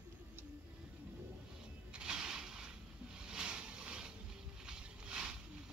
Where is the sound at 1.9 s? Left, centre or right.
Centre.